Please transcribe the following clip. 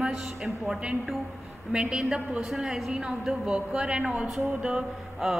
Much important to maintain the personal hygiene of the worker and also the